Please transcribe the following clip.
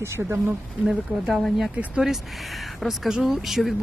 Що давно не викладала ніяких сторіс, розкажу, що відбувається.